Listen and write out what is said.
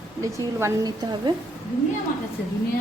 লেচিগুলো বানিয়ে নিতে হবে। দুনিয়া মাছ আছে, দুনিয়া।